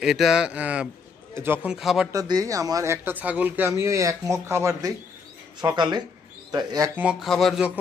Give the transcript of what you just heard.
এটা যখন খাবারটা দিই, আমার একটা ছাগলকে আমি ওই এক মগ খাবার দিই সকালে। তা এক মগ খাবার যখন